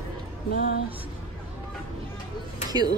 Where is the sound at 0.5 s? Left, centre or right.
Left.